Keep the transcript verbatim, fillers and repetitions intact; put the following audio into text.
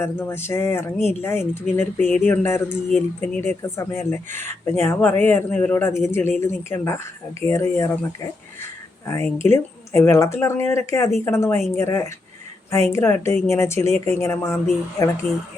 പക്ഷേ ഇറങ്ങിയില്ല. എനിക്ക് പിന്നെ ഒരു പേടിയുണ്ടായിരുന്നു, ഈ എലിപ്പനിയുടെയൊക്കെ സമയമല്ലേ. അപ്പം ഞാൻ പറയുമായിരുന്നു ഇവരോട് അധികം ചെളിയിൽ നിൽക്കണ്ട, കയറി കയറെന്നൊക്കെ. എങ്കിലും വെള്ളത്തിലിറങ്ങിയവരൊക്കെ അതിൽ കിടന്ന് ഭയങ്കര ഭയങ്കരമായിട്ട് ഇങ്ങനെ ചെളിയൊക്കെ ഇങ്ങനെ മാന്തി ഇളക്കി.